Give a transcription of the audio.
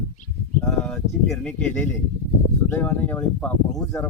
ची पेरणी केलेली आहे. सुदैवाने यावेळी पाऊस जरा.